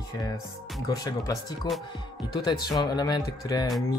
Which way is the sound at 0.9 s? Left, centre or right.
Centre.